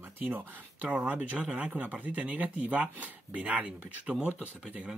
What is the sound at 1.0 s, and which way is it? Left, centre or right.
Speech, right.